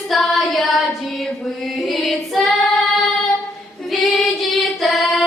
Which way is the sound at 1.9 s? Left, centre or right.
Centre.